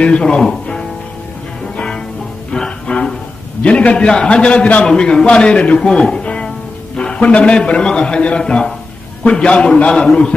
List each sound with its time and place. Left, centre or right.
0.0 s speech: centre
2.5 s music: centre
3.6 s a man's voice: centre